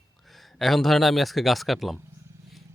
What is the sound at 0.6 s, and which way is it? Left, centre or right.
Speech, centre.